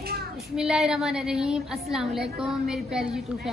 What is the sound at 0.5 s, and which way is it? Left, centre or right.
A woman's voice, centre.